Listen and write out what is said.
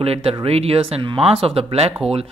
Calculate the radius and mass of the black hole.